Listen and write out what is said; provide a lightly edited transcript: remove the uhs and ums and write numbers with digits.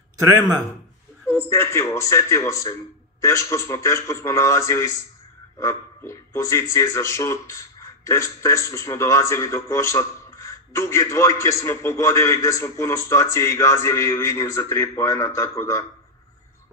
Trema. Osetilo se. Teško smo nalazili pozicije za šut, teško smo dolazili do koša, duge dvojke smo pogodili gde smo puno situacije i gazili liniju za 3 poena, tako da.